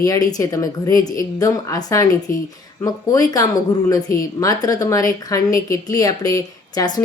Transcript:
વરિયાળી છે તમે ઘરે જ એકદમ આસાનીથી, એમાં કોઈ કામ અઘરું નથી, માત્ર તમારે ખાંડને કેટલી આપણે ચાસણી.